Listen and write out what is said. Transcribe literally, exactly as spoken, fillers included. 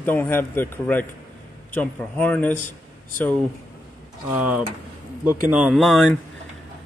Don't have the correct jumper harness. So uh, looking online,